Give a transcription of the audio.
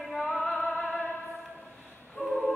Arts.